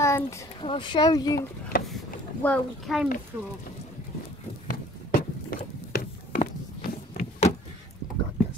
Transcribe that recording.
And I'll show you where we came from.